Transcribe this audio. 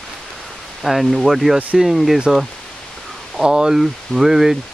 And what you are seeing is a all vivid.